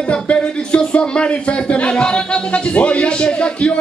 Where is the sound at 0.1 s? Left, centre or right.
Left.